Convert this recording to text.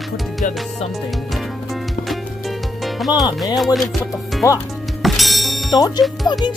Put together something. Come on, man. What the fuck? Don't you fucking